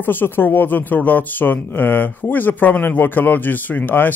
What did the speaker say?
Professor Thorvaldur Thorlardsson, who is a prominent volcanologist in